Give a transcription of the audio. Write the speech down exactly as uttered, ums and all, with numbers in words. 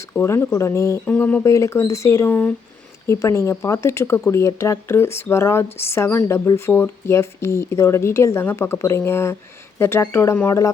உடனுக்குடனே உங்கள் மொபைலுக்கு வந்து சேரும். இப்போ நீங்கள் பார்த்துட்ருக்கக்கூடிய tractor Swaraj seven double four F E இதோட டீட்டெயில் தாங்க பார்க்க போகிறீங்க. இந்த டிராக்டரோட மாடல்.